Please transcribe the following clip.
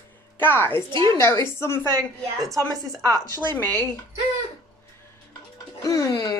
Guys, do you notice something? Yeah. That Thomas is actually me?